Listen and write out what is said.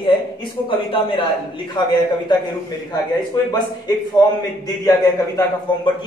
है, इसको कविता में लिखा गया, कविता के रूप में लिखा गया, इसको एक बस एक फॉर्म में दे दिया गया, कविता का फॉर्म, बट।